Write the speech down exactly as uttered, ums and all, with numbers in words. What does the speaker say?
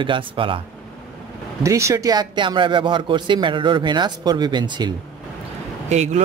গাছপালা। দৃশ্যটি আঁকতে আমরা ব্যবহার করছি Matador Venus four B pencil. এইগুলো।